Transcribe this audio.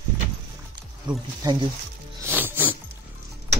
Thank you.